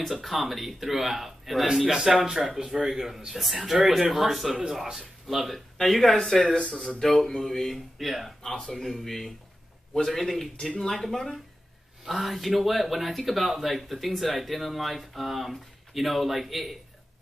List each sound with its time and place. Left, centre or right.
0.1 s speech: centre
1.9 s speech: centre